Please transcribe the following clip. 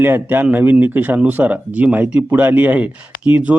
त्या नवीन निकषानुसार जी माहिती पुढे आली आहे की जो